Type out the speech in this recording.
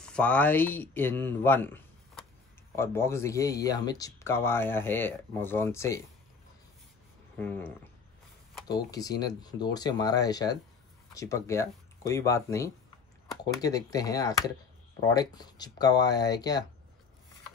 5 in 1। और box देखिए, ये हमें चिपका हुआ आया है अमेज़न से। तो किसी ने दूर से मारा है शायद, चिपक गया। कोई बात नहीं, खोल के देखते हैं आखिर प्रोडक्ट चिपका हुआ आया है क्या।